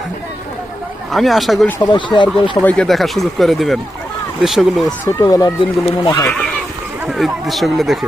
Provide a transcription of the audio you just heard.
আমি আশা করি সবাই শেয়ার করে সবাইকে দেখার সুযোগ করে দিবেন। দৃশ্যগুলো ছোটবেলার দিনগুলো মনে হয় এই দৃশ্যগুলো দেখে।